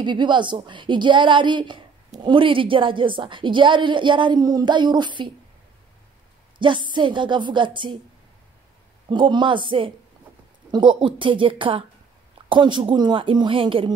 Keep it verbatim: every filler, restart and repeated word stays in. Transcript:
Ibi bibazo, igihe yari ari muri iri gerageza, igihe yari ari mu nda y'urufi, yasengaga avuga ati ngo maze ngo utegeka ko njugunywa imuhengeri.